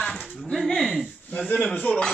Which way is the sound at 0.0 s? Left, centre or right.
Centre.